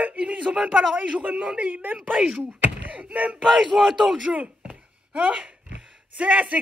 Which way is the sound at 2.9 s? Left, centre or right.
Right.